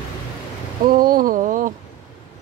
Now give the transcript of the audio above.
ଓହୋ।